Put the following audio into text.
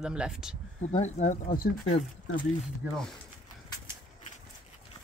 Them left. But I think they'll be easy to get off.